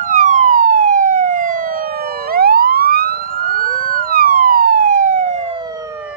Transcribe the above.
(no speech)